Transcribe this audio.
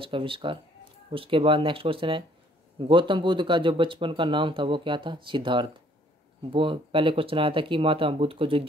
का आविष्कार। उसके बाद नेक्स्ट क्वेश्चन है, गौतम बुद्ध का जो बचपन का नाम था वो क्या था? सिद्धार्थ। वो पहले क्वेश्चन आया था कि महात्मा बुद्ध को जो।